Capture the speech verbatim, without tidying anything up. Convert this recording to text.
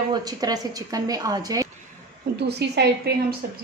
वो अच्छी तरह से चिकन में आ जाए। दूसरी साइड पे हम सब्ज़ी।